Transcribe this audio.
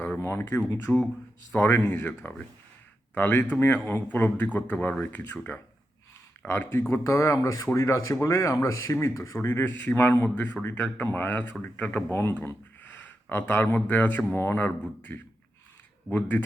হবে, মনকে উঁচু স্তরে নিয়ে যেতে হবে, তাহলেই তুমি উপলব্ধি করতে পারবে কিছুটা। আর কি করতে হবে, আমরা শরীর আছে বলে আমরা সীমিত, শরীরের সীমার মধ্যে, শরীরটা একটা মায়া, শরীরটা একটা বন্ধন, আর তার মধ্যে আছে মন আর বুদ্ধি। বুদ্ধি।